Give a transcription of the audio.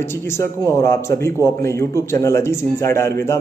चिकित्सक हूं और आप सभी को अपने YouTube channel Aziz inside Ayurveda.